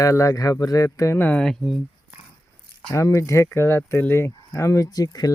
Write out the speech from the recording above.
घाबरत नाही. आम्ही ढेकळातले, आम्ही चिखल.